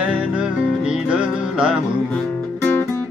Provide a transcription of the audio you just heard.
Ni de l'amour.